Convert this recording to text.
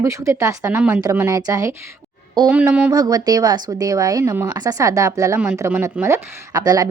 अभिषेक देत असताना मंत्र म्हणायचा आहे. ओम नमो भगवते वासुदेवाय नमः असा साधा आपल्याला मंत्र म्हणत म्हणत आपल्याला.